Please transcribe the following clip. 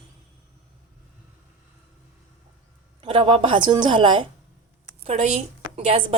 रवा भाजून झाला आहे. कढई गॅस.